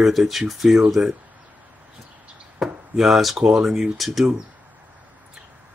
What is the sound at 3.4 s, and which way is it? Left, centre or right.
Speech, centre.